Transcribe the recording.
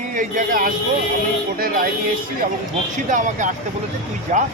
এই জায়গায় আসবো, আমি কোর্টের রায় নিয়ে এসেছি এবং বক্সিদা আমাকে আসতে বলেছে, তুই যা।